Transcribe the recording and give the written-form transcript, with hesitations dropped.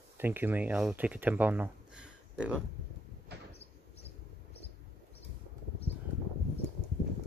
Thank you, mate. I'll take a £10 now. There you are.